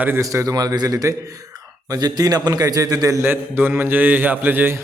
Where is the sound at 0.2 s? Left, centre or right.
Right.